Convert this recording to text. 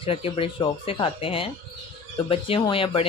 के बड़े शौक से खाते हैं। तो बच्चे हों या बड़े।